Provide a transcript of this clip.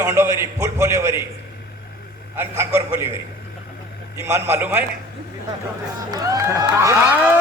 होंडोवरी, फूल फोलेवरी आणि खांकर फोलीवरी. ही मान मालूम आहे ना?